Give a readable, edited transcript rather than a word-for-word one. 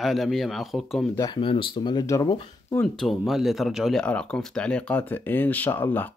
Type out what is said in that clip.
عالمية مع أخوكم دحمان، وأنتم اللي تجربوا وأنتم اللي ترجعوا لي آرائكم في التعليقات ان شاء الله.